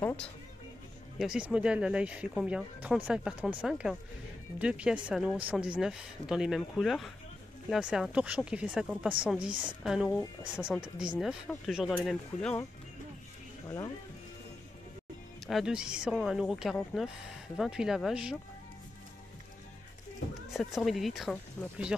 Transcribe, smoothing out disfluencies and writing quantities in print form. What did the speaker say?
Il y a aussi ce modèle, là, il fait combien? 35 par 35. Deux pièces à 1,119 € dans les mêmes couleurs. Là, c'est un torchon qui fait 50 par 70, 1,79 €, toujours dans les mêmes couleurs. Hein. Voilà. À 2,600, 1,49 €, 28 lavages, 700 ml. On a plusieurs.